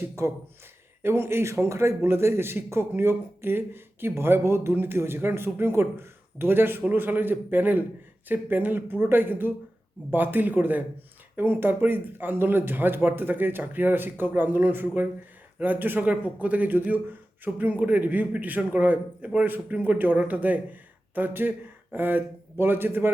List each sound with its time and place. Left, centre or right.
0.2 s speech: right